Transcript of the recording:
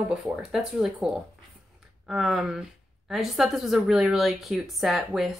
Before. That's really cool. I just thought this was a really, really cute set with